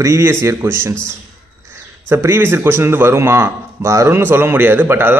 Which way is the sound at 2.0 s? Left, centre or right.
Right.